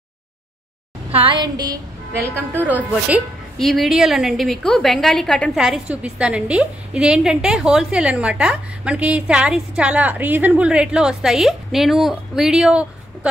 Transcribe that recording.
Hi అండి, welcome to rose boutique. ఈ వీడియోలోనండి మీకు బెంగాలీ కాటన్ శారీస్ చూపిస్తానండి. ఇదేంటంటే హోల్సేల్ అనమాట. మనకి శారీస్ చాలా రీజనబుల్ రేట్లో వస్తాయి. నేను వీడియో